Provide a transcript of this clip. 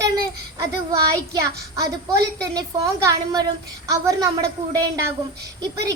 അത് വായിക്കുക. അതുപോലെ തന്നെ ഫോൺ കാണുമ്പോഴും അവർ നമ്മുടെ കൂടെ ഉണ്ടാകും. ഇപ്പം.